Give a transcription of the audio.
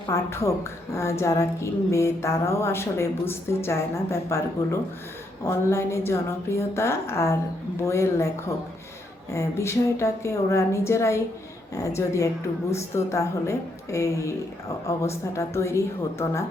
পাঠক যারা কিনবে তারাও আসলে বুঝতে চায় না ব্যাপারগুলো। অনলাইনে জনপ্রিয়তা আর বইয়ের লেখক বিষয়টাকে ওরা নিজেরাই যদি একটু বুঝতো তাহলে এই অবস্থাটা তৈরি হতো না।